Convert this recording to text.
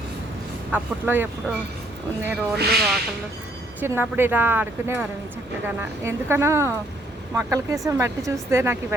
అప్పట్లో ఎప్పుడు ఉన్నాయి రోళ్ళు రోకళ్ళు. చిన్నప్పుడు ఇలా ఆడుకునేవారు చక్కగా. ఎందుకనో మొక్కలకేసే మట్టి చూస్తే నాకు.